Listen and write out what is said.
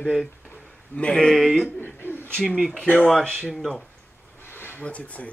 Ne. Chimi Kyowa Shinno. What's it say?